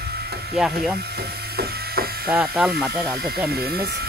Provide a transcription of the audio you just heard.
Yakıyorum. Daha dalmadı herhalde demliğimiz.